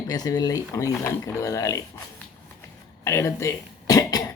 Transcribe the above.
பேசவில்லை, அமைதிதான் கெடுவதாலே. அடுத்து.